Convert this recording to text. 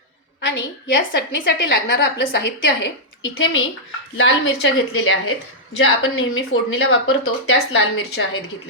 आणि या चटणीसाठी लागणारं आपलं साहित्य आहे. इथे मी लाल मिरच्या घेतलेल्या आहेत, ज्या आपण नेहमी फोडणीला वापरतो त्याच लाल मिरच्या आहेत घेतलेल्या.